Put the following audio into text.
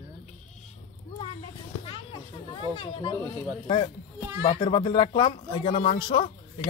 ভাতের পাতিল রাখলাম, এখানে মাংস।